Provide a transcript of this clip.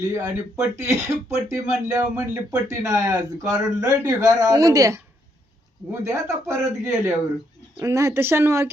आणि पट्टी पट्टी म्हणल्यावर म्हणली पट्टी नाही आज, कारण लय ढिगारा आला. उद्या. उद्या आता परत गेल्यावर. नाही तर शनिवार.